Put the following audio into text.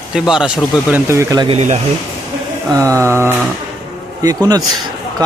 ते 1200 रुपयेपर्यंत विकला गेलेला आहे. एकूणच.